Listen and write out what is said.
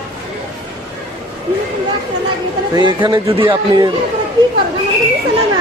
তো এখানে যদি আপনি